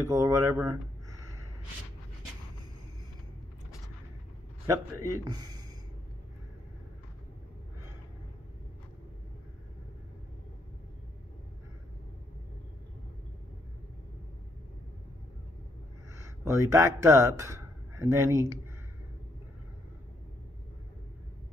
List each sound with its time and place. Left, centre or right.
0.0 s a man's voice: centre
4.6 s a man's voice: centre
16.2 s speech: centre